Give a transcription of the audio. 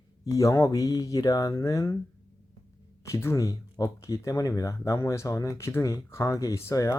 이 영업이익이라는 기둥이 없기 때문입니다. 나무에서는 기둥이 강하게 있어야.